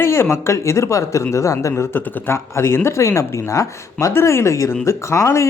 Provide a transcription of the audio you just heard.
நிறைய மக்கள் எதிர்பார்த்திருந்தது அந்த நிறுத்தத்துக்கு தான். அது எந்த ட்ரெயின் அப்படின்னா, மதுரையில் இருந்து காலையில்.